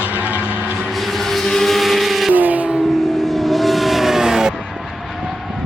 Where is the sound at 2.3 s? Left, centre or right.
Right.